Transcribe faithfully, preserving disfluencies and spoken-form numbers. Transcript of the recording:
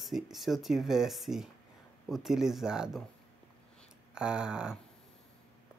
Se, se eu tivesse utilizado a